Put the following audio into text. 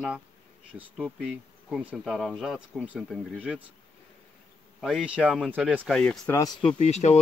Și stupii, cum sunt aranjați, cum sunt îngrijiți. Aici am înțeles că ai extras stupii ăștia.